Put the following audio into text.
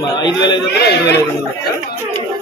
5500, 5500.